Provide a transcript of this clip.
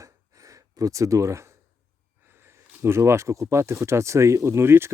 Процедура. Дуже важко копати, хоча це і однорічка.